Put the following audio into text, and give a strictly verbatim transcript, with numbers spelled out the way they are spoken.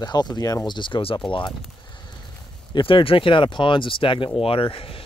The health of the animals just goes up a lot. If they're drinking out of ponds of stagnant water,